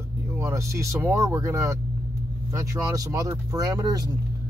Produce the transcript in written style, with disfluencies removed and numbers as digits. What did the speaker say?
You want to see some more? We're going to venture on to some other parameters and